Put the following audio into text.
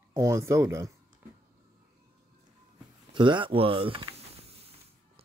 Orange soda. So that was.